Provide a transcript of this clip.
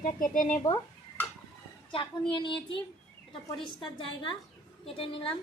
এটা কেটে নেব। চাকু নিয়ে নিয়েছি, এটা পরিষ্কার জায়গা, কেটে নিলাম।